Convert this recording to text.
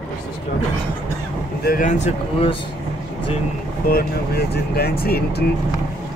Der ganze Kurs sind vorne, wir sind ganz hinten.